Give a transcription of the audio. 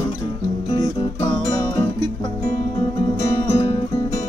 (no speech)